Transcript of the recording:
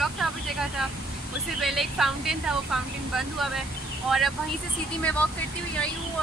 Clock tower देखा था, उससे पहले एक फाउंटेन था, वो फाउंटेन बंद हुआ है और अब वहीं से सीधी मैं वॉक करती हुई आई हूँ।